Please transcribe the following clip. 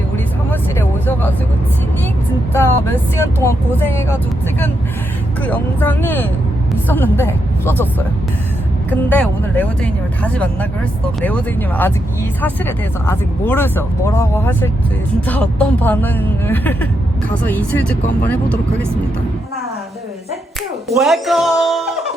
우리 사무실에 오셔가지고 친히 진짜 몇 시간 동안 고생해가지고 찍은 그 영상이 있었는데 없어졌어요. 근데 오늘 레오제이님을 다시 만나기로 했어. 레오제이님은 아직 이 사실에 대해서 아직 모르셔. 뭐라고 하실지 진짜 어떤 반응을. 가서 이실직고 한번 해보도록 하겠습니다. 하나, 둘, 셋, 큐! Welcome!